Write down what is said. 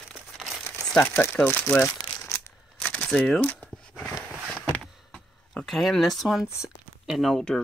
Stuff that goes with Zoo. Okay, and this one's an older